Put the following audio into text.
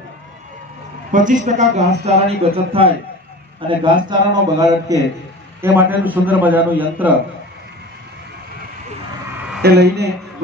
25% ઘાસચારાની બચત થાય અને ઘાસચારાનો બગાડ અટકે એ માટેનું સુંદર મજાનું યંત્ર એ લઈને.